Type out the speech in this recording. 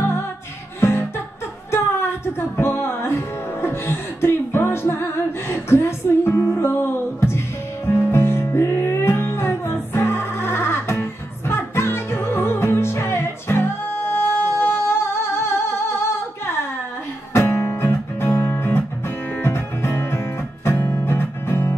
Та-та-та, у кого тревожно красный рот. И на глаза спадающая челка.